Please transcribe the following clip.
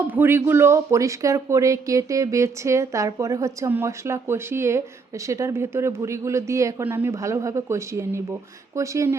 ভুঁড়িগুলো পরিষ্কার করে কেটে বেছে তারপরে হচ্ছে মশলা কষিয়ে সেটার ভেতরে ভুঁড়িগুলো দিয়ে এখন আমি ভালোভাবে কষিয়ে নিব। কষিয়ে।